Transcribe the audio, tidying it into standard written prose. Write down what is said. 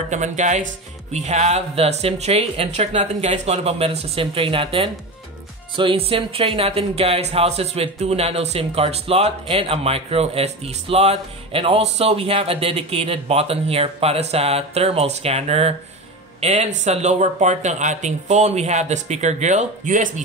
Naman guys, we have the SIM tray, and check natin guys kung ano bang meron sa SIM tray natin. So yung SIM tray natin guys houses with two nano SIM card slot and a micro SD slot. And also we have a dedicated button here para sa thermal scanner. And sa lower part ng ating phone, we have the speaker grill, USB.